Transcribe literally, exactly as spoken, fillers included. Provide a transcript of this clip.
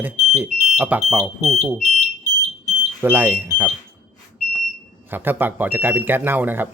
พี่เอาปากเป่าผู้ผู้ เพื่อไล่นะครับ ครับ ถ้าปากเป่าจะกลายเป็นแก๊สเน่านะครับ